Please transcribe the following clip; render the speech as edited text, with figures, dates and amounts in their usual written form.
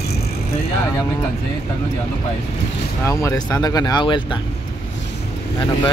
Ya me cansé de estarlo llevando para eso. Vamos molestando con esa vuelta. Bueno, pues.